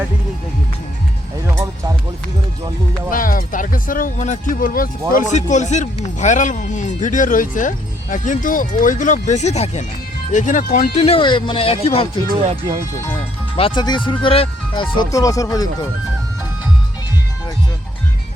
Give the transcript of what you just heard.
জিনিস দেখিয়েছি, এইরকম চার কলসি করে জল নিয়ে যাওয়া। না, তারকেশ্বরেও মানে কি বলবো, বড় বড় কলসির ভাইরাল ভিডিও রয়েছে, কিন্তু ওইগুলো বেশি থাকে না। এখানে কন্টিনিউ মানে একই ভাব চলছে। একই হয়ে চলছে। হ্যাঁ, বাচ্চা থেকে শুরু করে 70 বছর পর্যন্ত। দেখছো।